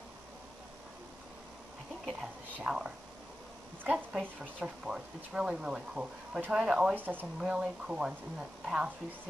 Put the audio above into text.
I think it has a shower. It's got space for surfboards. It's really, really cool. But Toyota always does some really cool ones. In the past, we've seen.